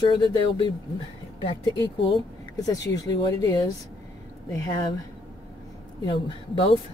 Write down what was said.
Sure that they'll be back to equal, because that's usually what it is. They have, you know, both.